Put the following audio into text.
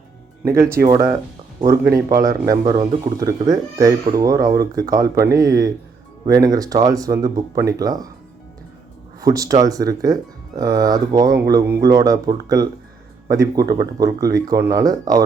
நிகழ்ச்சியோட ஒருங்கிணைப்பாளர் நம்பர் வந்து கொடுத்துருக்குது. தேவைப்படுவோர் அவருக்கு கால் பண்ணி வேணுங்கிற ஸ்டால்ஸ் வந்து புக் பண்ணிக்கலாம். ஃபுட் ஸ்டால்ஸ் இருக்குது. அது போக உங்களோட பொருட்கள், மதிப்பு கூட்டப்பட்ட பொருட்கள் விற்கணுன்னாலும் அவர்.